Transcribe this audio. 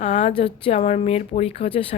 আজ হচ্ছে আমার মেয়ের পরীক্ষা হচ্ছে।